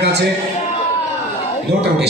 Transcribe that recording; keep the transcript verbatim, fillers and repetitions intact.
আছে। Not out.